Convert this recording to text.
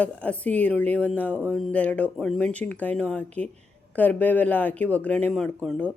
ಹಸಿ ಈರುಳ್ಳಿ, ಒಂದೆರಡು ಒಣಮೆಣ್ಸಿನ್ಕಾಯಿನೂ ಹಾಕಿ, ಕರಿಬೇವೆಲ್ಲ ಹಾಕಿ ಒಗ್ಗರಣೆ ಮಾಡಿಕೊಂಡು.